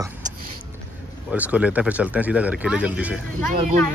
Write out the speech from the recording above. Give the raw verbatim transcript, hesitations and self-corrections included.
और इसको लेते हैं, फिर चलते हैं सीधा घर के लिए जल्दी से।